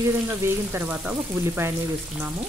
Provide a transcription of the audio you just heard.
ఈ విధంగా వేగిన తర్వాత ఒక ఉల్లిపాయని వేసుకుందాము.